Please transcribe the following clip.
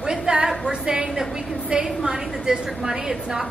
With that, we're saying that we can save money, the district money. It's not